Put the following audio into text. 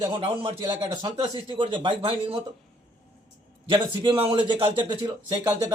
এখন রাউন্ড মারছে, এলাকাটা সন্ত্রাস সৃষ্টি করেছে বাইক বাহিনীর মতো, যেটা সিপিএম আমলে যে কালচারটা ছিল সেই কালচারটা।